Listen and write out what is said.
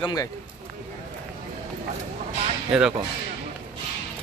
Gate, ये देखो।